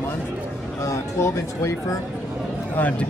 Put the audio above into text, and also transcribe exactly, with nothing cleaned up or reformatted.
Month, uh, twelve inch wafer. Uh,